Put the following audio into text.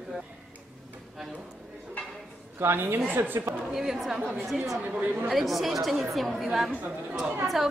Kochani, nie muszę przypomnieć. Nie wiem, co mam powiedzieć, ale dzisiaj jeszcze nic nie mówiłam. Całą